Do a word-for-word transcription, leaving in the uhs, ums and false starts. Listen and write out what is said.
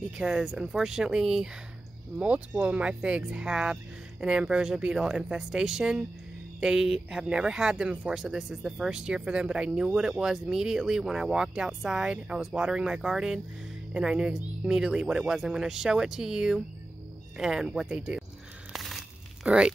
Because unfortunately, multiple of my figs have an ambrosia beetle infestation. They have never had them before, so this is the first year for them, but I knew what it was immediately when I walked outside. I was watering my garden and I knew immediately what it was. I'm gonna show it to you and what they do. All right,